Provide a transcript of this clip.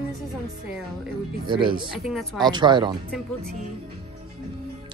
This is on sale. It would be 3. It is. I think that's why I'll try it on. Simple tee.